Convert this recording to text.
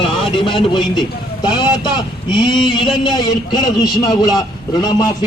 ఆ డిమాండ్ పోయింది. తర్వాత ఈ విధంగా ఎక్కడ చూసినా కూడా రుణమాఫీ.